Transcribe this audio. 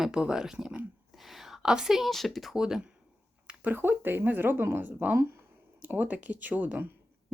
Поверхнями. А все інше підходить. Приходьте, і ми зробимо вам отаке чудо.